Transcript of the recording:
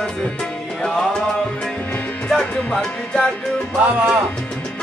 नजरी आवे, जगमग जगमग।